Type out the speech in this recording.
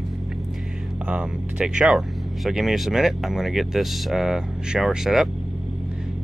To take a shower. So give me just a minute. I'm going to get this shower set up.